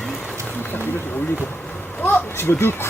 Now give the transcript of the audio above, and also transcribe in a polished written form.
딱 이렇게 올리고 집어 넣고.